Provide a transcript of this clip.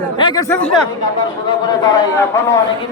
কাতার সোজা করে দাঁড়াই, এখনো অনেকে।